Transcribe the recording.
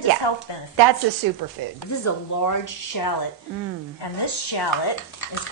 Yeah. Health benefits. That's a superfood. This is a large shallot, and this shallot is